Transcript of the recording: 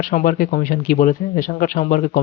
সম্পর্কে কমিশন কি বলেছে? রেশন কার্ড সম্পর্কে।